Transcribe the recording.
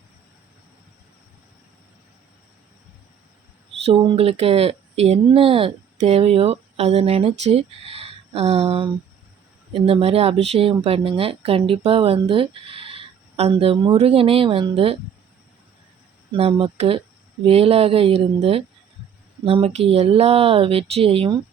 So உங்களுக்கு என்ன தேவையோ அதை நினச்சி இந்த மாதிரி அபிஷேகம் பண்ணுங்கள். கண்டிப்பாக வந்து அந்த முருகனே வந்து நமக்கு வேலாக இருந்து நமக்கு எல்லா வெற்றியையும்.